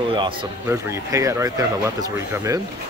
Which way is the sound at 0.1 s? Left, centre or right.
Right.